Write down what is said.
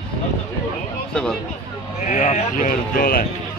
Seba. Ja pierdolę.